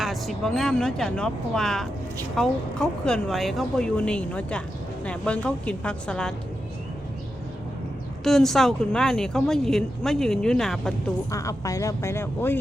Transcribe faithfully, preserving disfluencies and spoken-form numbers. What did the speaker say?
อาจสิบ่งามเนาะจ้ะเนาะเพราะว่าเขาเขาเคลื่อนไหวเขาบ่อยู่นิ่งเนาะจ้ะแหน่เบิ่งเขากินผักสลัด ตื่นเช้าขึ้นมานี่เขามายืนมายืนอยู่หน้าประตูอ่ะเอาไปแล้วไปแล้วโอ้ย。